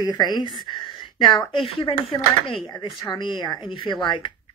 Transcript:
Your face. Now, if you're anything like me at this time of year and you feel like